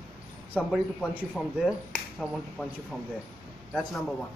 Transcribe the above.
Somebody to punch you from there, someone to punch you from there. That's number one.